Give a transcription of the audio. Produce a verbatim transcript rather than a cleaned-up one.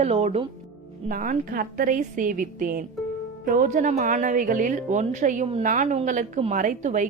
நான் கர்த்தரை சேவித்தேன். பிரயோஜனமானவைகளில் ஒன்றையும் நான் உங்களுக்கு மறைத்து வை.